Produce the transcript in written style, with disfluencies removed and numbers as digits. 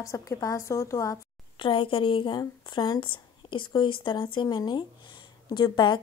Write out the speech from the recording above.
आप सबके पास हो तो आप ट्राई करिएगा। फ्रेंड्स, इसको इस तरह से मैंने जो बैक।